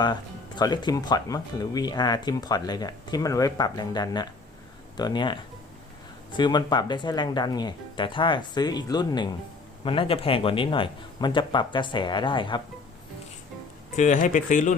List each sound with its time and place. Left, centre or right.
0.0 s a man's voice: centre
13.9 s speech: left